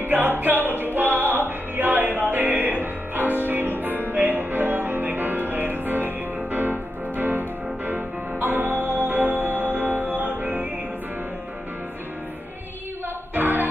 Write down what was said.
が彼女は八重歯で足の爪を噛んでくれるぜ。ああ、いいぜ。人生はパラ。